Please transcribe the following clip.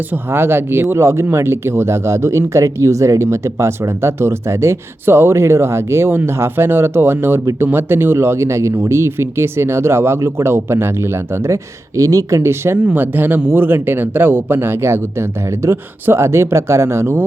So ಹಾಗಾಗಿ ನೀವು login ಮಾಡಲಿಕ್ಕೆ ಹೋದಾಗ ಅದು incorrect user ID ಮತ್ತು ಪಾಸ್ವರ್ಡ್ ಅಂತ ತೋರಿಸ್ತಾ ಇದೆ. ಸೊ ಅವ್ರು ಹೇಳಿರೋ ಹಾಗೆ ಒಂದು half an hour ಅಥವಾ ಒನ್ ಅವರ್ ಬಿಟ್ಟು ಮತ್ತೆ ನೀವು ಲಾಗಿನ್ ಆಗಿ ನೋಡಿ. If in case ಏನಾದರೂ ಆವಾಗಲೂ ಕೂಡ ಓಪನ್ ಆಗಲಿಲ್ಲ ಅಂತಂದರೆ, ಎನಿ ಕಂಡೀಷನ್ ಮಧ್ಯಾಹ್ನ 3 ಗಂಟೆ ನಂತರ ಓಪನ್ ಆಗೇ ಆಗುತ್ತೆ ಅಂತ ಹೇಳಿದರು. ಸೊ ಅದೇ ಪ್ರಕಾರ ನಾನು.